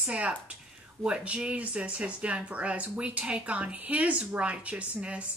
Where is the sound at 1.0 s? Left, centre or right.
Right.